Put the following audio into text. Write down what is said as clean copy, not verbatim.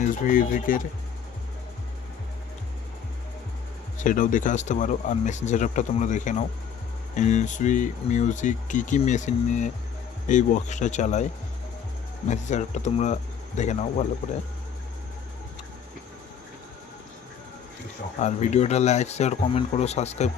মিউজিকের, সেটাও দেখে আসতে পারো। আর মেশিন সেট আপটা তোমরা দেখে নাও, এনএসবি মিউজিক কী কী মেশিন নিয়ে এই বক্সটা চালায়, মেশিন সেট আপটা তোমরা দেখে নাও ভালো করে। আর ভিডিওটা like, share, comment করো, সাবস্ক্রাইব।